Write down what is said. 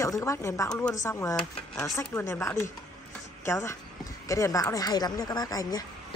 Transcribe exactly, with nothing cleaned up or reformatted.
Thôi các bác, đèn bão luôn, xong rồi uh, xách luôn đèn bão đi, kéo ra. Cái đèn bão này hay lắm nha các bác anh nhé.